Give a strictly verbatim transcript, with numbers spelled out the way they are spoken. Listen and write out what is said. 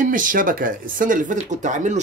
مش الشبكة السنة اللي فاتت كنت عامل له.